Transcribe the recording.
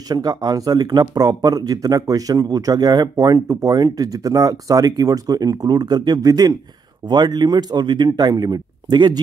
का आंसर लिखना प्रॉपर, जितना क्वेश्चन में पूछा गया है point two point, जितना सारे कीवर्ड्स को इंक्लूड करके with in word limits और with in time limit. देखिए।